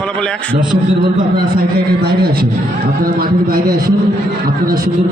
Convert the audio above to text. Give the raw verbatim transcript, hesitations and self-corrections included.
ফলাফল এক শূন্য। দর্শকদের বলবো, আপনারা সাইড লাইনের বাইরে আসুন, আপনারা মাঠের বাইরে আসুন, আপনারা সুন্দর।